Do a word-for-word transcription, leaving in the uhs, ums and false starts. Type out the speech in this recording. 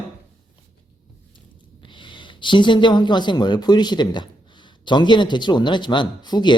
신생대 환경과 생물 포유류 시대입니다. 전기에는 대체로 온난했지만 후기에